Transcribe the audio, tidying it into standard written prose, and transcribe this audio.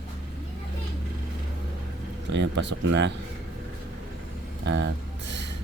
So ayan, pasok na. At